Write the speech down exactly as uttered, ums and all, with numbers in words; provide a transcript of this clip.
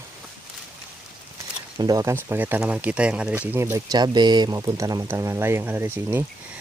Mendoakan supaya tanaman kita yang ada di sini, baik cabai maupun tanaman-tanaman lain yang ada di sini.